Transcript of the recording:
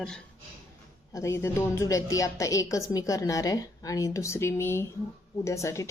आता इथे दोन जुड्या, ती आता एकच मी करणार आहे आणि दुसरी मी उद्यासाठी.